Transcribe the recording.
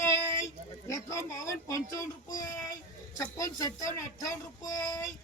51, 52, 55 रुपये, 56, 57, 58 रुपये.